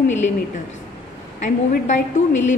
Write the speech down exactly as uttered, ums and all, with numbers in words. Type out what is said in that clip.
Millimeters. I move it by two millimeters.